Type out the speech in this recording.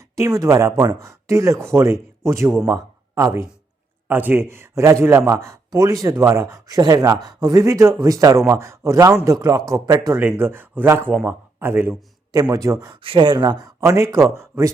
Team દ્વારા પણ તિલક હોળી ઉજવવામાં આવી. આજે રાજુલામાં પોલીસ દ્વારા શહેરના વિવિધ વિસ્તારોમાં round the clock patrolling રાખવામાં આવેલું, તેમજ શહેરના અનેક.